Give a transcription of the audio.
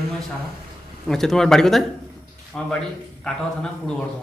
সাহা। আচ্ছা, তোমার বাড়ি কোথায়? আমার বাড়ি কাটোয়া থানা, পূর্ব বর্ধমান।